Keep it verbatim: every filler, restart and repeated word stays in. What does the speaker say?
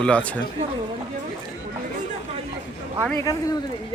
আছে। আমি এখানে।